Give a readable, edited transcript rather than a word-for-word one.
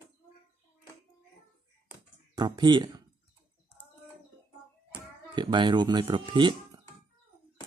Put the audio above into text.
ប្រភាគ ភាគបែងរួមនៃប្រភាគ។